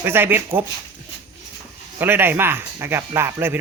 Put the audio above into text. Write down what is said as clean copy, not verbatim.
ไปใส่เบ็ดกบ ก็เลยได้มานะครับ ลาบเลยพี่